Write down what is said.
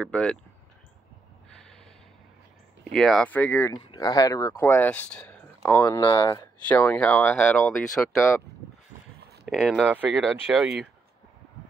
But yeah, I figured I had a request on showing how I had all these hooked up, and I figured I'd show you.